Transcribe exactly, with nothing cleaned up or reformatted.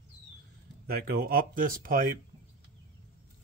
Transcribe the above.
that go up this pipe.